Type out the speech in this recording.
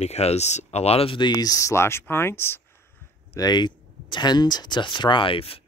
Because a lot of these slash pines, they tend to thrive.